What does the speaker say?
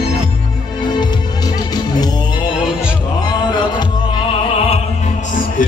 Ночь коротка.